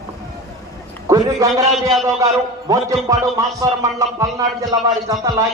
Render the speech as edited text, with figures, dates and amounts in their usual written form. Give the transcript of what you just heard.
Curry Gangaraju Yadav గారు, మోత్యంపాడు, మాచవరం మండలం, పల్నాడు జిల్లా వారి జత.